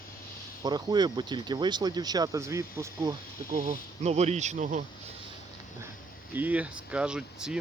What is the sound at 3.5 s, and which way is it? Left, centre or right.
Speech, right.